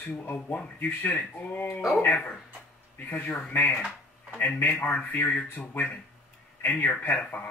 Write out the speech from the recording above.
To a woman. You shouldn't. Oh. Ever. Because you're a man. And men are inferior to women. And you're a pedophile.